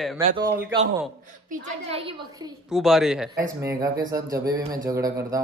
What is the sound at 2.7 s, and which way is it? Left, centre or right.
Speech, centre.